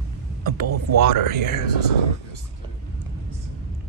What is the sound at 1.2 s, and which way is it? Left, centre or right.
Speech, right.